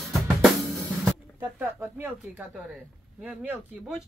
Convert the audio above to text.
Вот мелкие которые. Мелкие бочки.